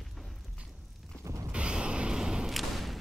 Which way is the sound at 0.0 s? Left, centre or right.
Centre.